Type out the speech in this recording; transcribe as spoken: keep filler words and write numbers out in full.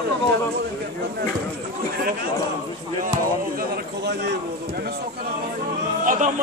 O kadar kolay değil bu oğlum. Adam.